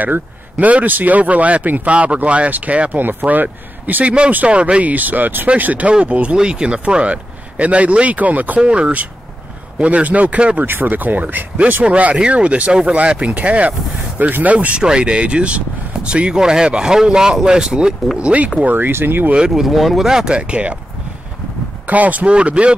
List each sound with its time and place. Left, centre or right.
0.0 s speech: right
3.0 s speech: right
4.0 s speech: right
8.5 s speech: right
10.6 s speech: right
14.8 s speech: centre
18.6 s speech: right
19.5 s speech: centre
20.1 s speech: centre
21.8 s speech: right